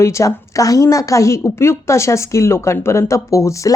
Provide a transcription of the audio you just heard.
काही ना काही उपयुक्त अशा स्किल लोकांपर्यंत पोहोचल्या.